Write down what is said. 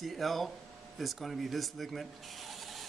ACL is going to be this ligament.